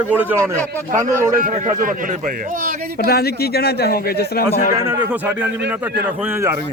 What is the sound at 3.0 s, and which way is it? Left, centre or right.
Speech, left.